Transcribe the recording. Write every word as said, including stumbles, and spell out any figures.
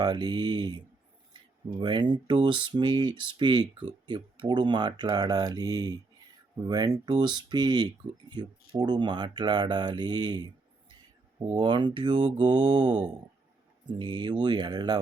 When to స్మీ speak ఎప్పుడు మాట్లాడాలి? When to speak ఎప్పుడు మాట్లాడాలి? Won't you go? నీవు.